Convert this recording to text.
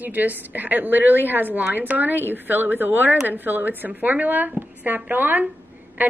It literally has lines on it. You fill it with the water, then fill it with some formula, snap it on, and